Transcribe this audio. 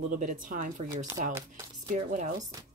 Little bit of time for yourself. Spirit, what else?